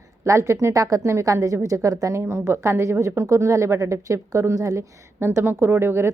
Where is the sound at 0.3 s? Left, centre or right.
Right.